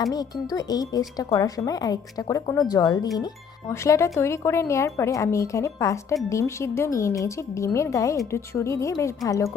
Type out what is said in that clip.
আমি কিন্তু এই পেস্টটা করার সময় আর এক্সট্রা করে কোনো জল দিইনি। মশলাটা তৈরি করে নেওয়ার পরে আমি এখানে 5টা ডিম সিদ্ধ নিয়ে নিয়েছি। ডিমের গায়ে একটু ছুরি দিয়ে বেশ ভালো।